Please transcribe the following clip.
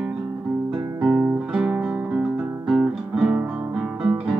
(no speech)